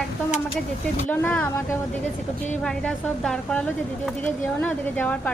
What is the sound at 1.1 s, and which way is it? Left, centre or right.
Speech, centre.